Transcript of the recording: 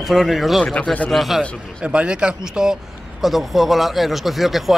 Fueron ellos dos, no tenía que trabajar. En Vallecas justo cuando juego nos coincidió que juega.